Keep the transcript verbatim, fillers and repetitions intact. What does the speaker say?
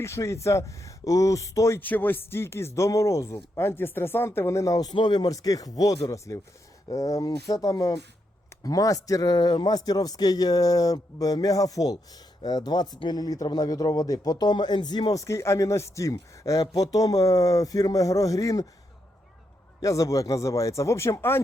Збільшується устойчивость, стійкість до морозу. Антистресанти, вони на основі морських водорослів. Ем, Це там е, мастер, е, мастеровський е, б- мегафол. е, двадцять мілілітрів на відро води. Потім ензимовський аміностім. Е, Потім е, фірми Грогрін. Я забув, як називається. В общем,